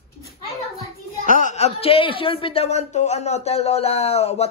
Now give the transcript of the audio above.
I know what to do. Ah, Chase, you'll be the one to ano, tell Lola what.